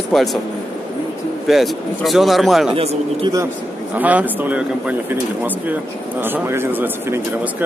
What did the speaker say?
Пальцев. 5. Все нормально. Меня зовут Никита. Ага. Я представляю компанию Филингер в Москве. Наш магазин называется Филингер МСК.